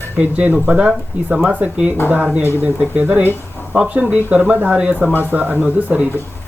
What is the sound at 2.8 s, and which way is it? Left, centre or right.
Speech, right.